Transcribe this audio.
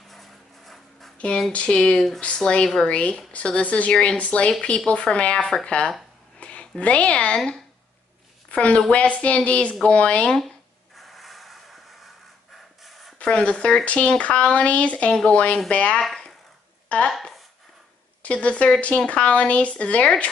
Into slavery. So this is your enslaved people from Africa. Then from the West Indies going from the 13 colonies and going back up to the 13 colonies, they're